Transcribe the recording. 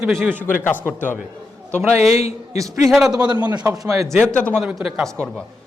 বেশি বেশি করে কাজ করতে হবে। তোমরা এই স্পৃহাটা তোমাদের মনে সবসময়, জেদটা তোমাদের ভিতরে কাজ করবা।